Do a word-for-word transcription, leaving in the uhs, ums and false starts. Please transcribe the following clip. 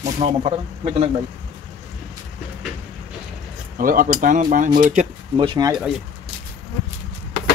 មកថ្នមបំផុតហ្នឹងមិនទៅនឹងដីឥឡូវអត់វ៉ែនតាហ្នឹងបានមើលចិត្តមើលឆ្ងាយអត់អីទេ។